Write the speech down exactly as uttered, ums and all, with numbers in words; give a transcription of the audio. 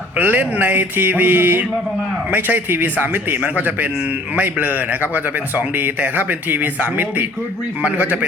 เล่นในทีวี ไม่ใช่ทีวี สาม มิติมันก็จะเป็นไม่เบลอนะครับ ก็จะเป็น สองดี แต่ถ้าเป็นทีวี สาม มิติ มันก็จะเป็น